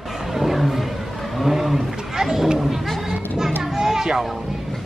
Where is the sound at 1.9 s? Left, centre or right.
Centre.